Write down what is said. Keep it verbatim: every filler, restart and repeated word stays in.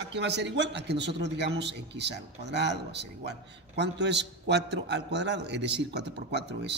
¿A qué va a ser igual? A que nosotros digamos x al cuadrado va a ser igual. ¿Cuánto es cuatro al cuadrado? Es decir, cuatro por cuatro es